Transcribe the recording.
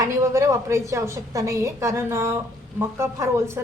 पाणी वगैरे वापरायची आवश्यकता नाही आहे, कारण मका फार ओलसर.